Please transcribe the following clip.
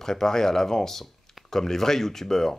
Préparé à l'avance, comme les vrais youtubeurs.